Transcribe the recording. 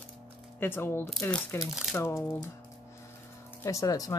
It's old. It is getting so old. I said that to my